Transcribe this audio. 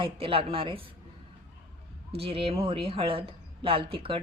साहित्य लागणार आहे. जिरे, मोहरी, हळद, लाल तिखट.